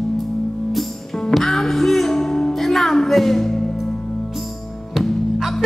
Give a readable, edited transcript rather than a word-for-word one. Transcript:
I'm here and I'm there.